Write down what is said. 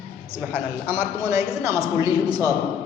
সুবহানাল্লাহ। আমার তো মনে হয় গেছে নামাজ পড়লেই শুধু সব।